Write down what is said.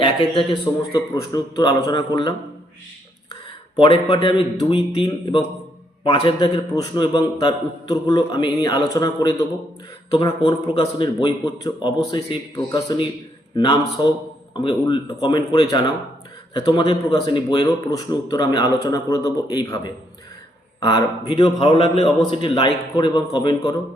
একের দাগের সমস্ত প্রশ্ন উত্তর আলোচনা করলাম। পরের পার্টে আমি 2, 3 এবং 5-এর দাগের প্রশ্ন এবং তার উত্তরগুলো আমি নিয়ে আলোচনা করে দেবো। তোমরা কোন প্রকাশনীর বই পড়ছো অবশ্যই সেই প্রকাশনীর নাম সহ আমাকে কমেন্ট করে জানাও। তোমাদের প্রকাশনী বইয়েরও প্রশ্ন উত্তর আমি আলোচনা করে দেবো এইভাবে। আর ভিডিও ভালো লাগলে অবশ্যই লাইক করো এবং কমেন্ট করো।